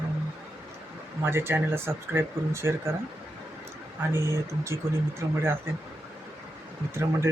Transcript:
माझ्या चॅनलला सबस्क्राईब करून शेअर करा आणि तुमची कोणी मित्रमंडळी असेल, मित्रमंडळी.